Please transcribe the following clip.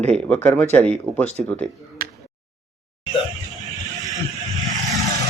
व कर्मचारी उपस्थित होते.